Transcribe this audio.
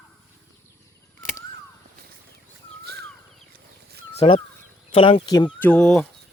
สำหรับฝรั่งกิมจู